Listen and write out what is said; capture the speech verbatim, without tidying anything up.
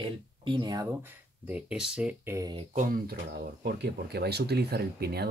el pineado de ese eh, controlador. ¿Por qué? Porque vais a utilizar el pineado.